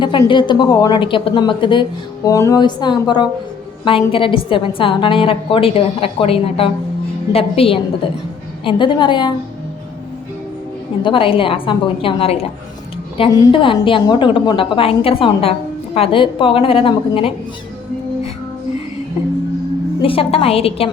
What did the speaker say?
ഫ്രണ്ടിലെത്തുമ്പോൾ horn അടിക്കും. അപ്പോൾ നമുക്കിത് ഓൺ വോയിസ് ആകുമ്പോൾ ഭയങ്കര ഡിസ്റ്റർബൻസ് ആണ്. അതുകൊണ്ടാണ് ഞാൻ റെക്കോർഡ് ചെയ്യുന്നത് കേട്ടോ, ഡബ് ചെയ്യുന്നത്. എന്തത് പറയുക, എന്തോ പറയില്ലേ ആ സംഭവം, എനിക്കതൊന്നും അറിയില്ല. രണ്ട് വണ്ടി അങ്ങോട്ടും ഇങ്ങോട്ടും പോകുന്നുണ്ട്. അപ്പോൾ ഭയങ്കര സൗണ്ടാണ്. അപ്പോൾ അത് പോകണ വരെ നമുക്കിങ്ങനെ നിശബ്ദമായിരിക്കാം.